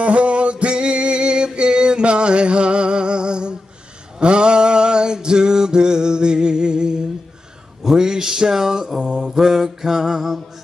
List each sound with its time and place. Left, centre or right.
0.0 s music: right
7.8 s a sound: right
9.2 s mantra: centre